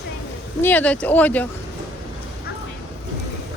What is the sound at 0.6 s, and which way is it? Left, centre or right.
Speech, centre.